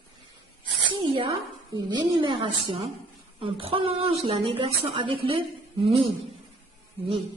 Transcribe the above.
S'il y a une énumération, on prolonge la négation avec le ni. Ni.